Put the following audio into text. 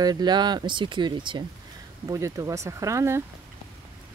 Для security. Будет у вас охрана.